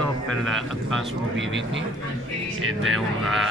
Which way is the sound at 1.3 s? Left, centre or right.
Right.